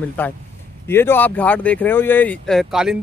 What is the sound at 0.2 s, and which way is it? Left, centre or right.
Speech, centre.